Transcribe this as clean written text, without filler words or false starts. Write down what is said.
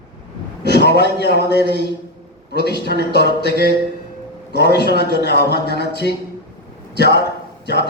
সবাইকে আমাদের এই প্রতিষ্ঠানের তরফ থেকে গবেষণার জন্য আহ্বান জানাচ্ছি, যাতে।